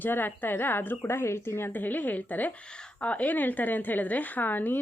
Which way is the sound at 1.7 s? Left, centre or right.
Left.